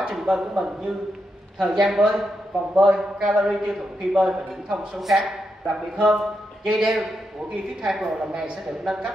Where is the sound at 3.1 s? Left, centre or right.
Centre.